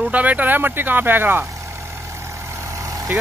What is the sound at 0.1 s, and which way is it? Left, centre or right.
Speech, right.